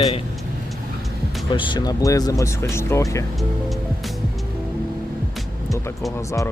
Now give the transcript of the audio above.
Хоч ще наблизимось, хоч трохи до такого.